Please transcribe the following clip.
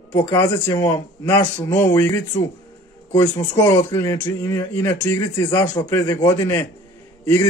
Pokazat ćemo vam našu novu igricu koju smo skoro otkrili, inače igrica izašla pre 2 godine.